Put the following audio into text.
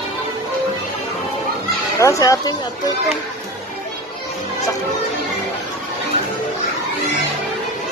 Ah, si ating ate ito.